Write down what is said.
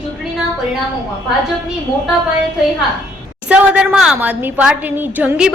ચૂંટણીના પરિણામોમાં ભાજપની મોટા પાયે થઈ હાર. વિસાવદરમાં આમ આદમી પાર્ટીની જંગી.